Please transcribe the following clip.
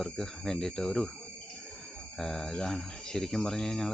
അവർക്ക് വേണ്ടിയിട്ട് ഒരു ഇതാണ് ശരിക്കും പറഞ്ഞു കഴിഞ്ഞാൽ. ഞങ്ങൾ.